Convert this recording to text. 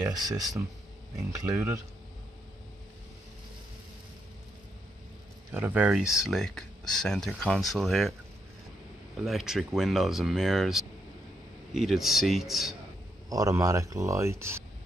System included. Got a very slick center console here. Electric windows and mirrors, heated seats, automatic lights.